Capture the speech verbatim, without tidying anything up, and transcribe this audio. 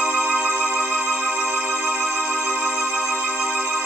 (no speech)